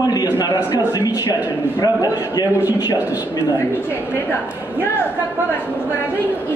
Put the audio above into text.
Полезно, а рассказ замечательный, правда? Я его очень часто вспоминаю. Замечательный, да. Я, как по вашему выражению,